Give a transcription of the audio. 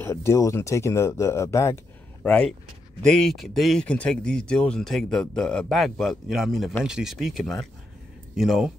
deals and taking the bag, right? They can take these deals and take the bag, but you know what I mean? Eventually speaking, man, you know,